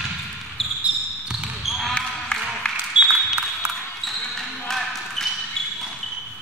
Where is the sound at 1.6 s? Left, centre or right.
Centre.